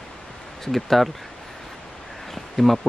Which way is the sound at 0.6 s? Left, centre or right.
Centre.